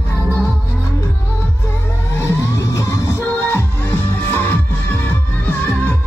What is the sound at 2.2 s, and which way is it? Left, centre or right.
Music, left.